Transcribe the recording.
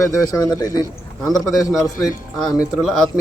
ఉద్దేశం ఏంటంటే ఇది ఆంధ్రప్రదేశ్ నర్సరీ మిత్రుల ఆత్మీయ.